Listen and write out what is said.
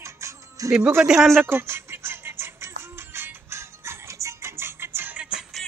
बीबू को ध्यान रखो।